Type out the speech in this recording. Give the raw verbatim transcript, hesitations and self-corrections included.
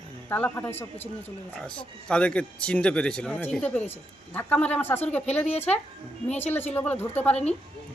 তালা ফাটাই সব কিছু নিয়ে চলে গেছে। আর তাদেরকে চিনতে পেরেছিল নাকি? হ্যাঁ, চিনতে পেরেছে। ধাক্কা মেরে আমার শাশুড়িকে ফেলে দিয়েছে, মেয়ে ছেলে ছিল বলে ধরতে পারেনি।